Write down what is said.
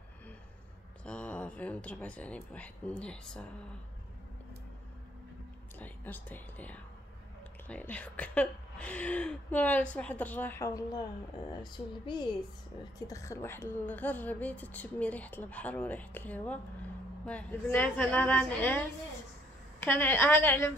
صافي ونضربها تاني بواحد النعسه، الله يرضي عليها، الله يلعبك. ما عرفت واحد الراحة والله. عرفتو البيت كيدخل واحد الغربي، تتشمي ريحه البحر وريحه الهواء. البنات أنا راه نعست، كان أنا على.